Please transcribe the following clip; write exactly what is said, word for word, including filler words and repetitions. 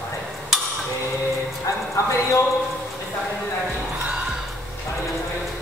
Eh, han, han pedido esta gente de aquí, vale, ya sabéis.